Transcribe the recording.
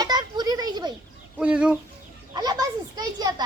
પૂરી થઈ ગઈ ભાઈ. શું દીધું? અલે બસ હિસકાઈ ગયા હતા.